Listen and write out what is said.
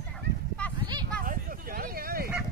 Allez, Sophia, allez, allez.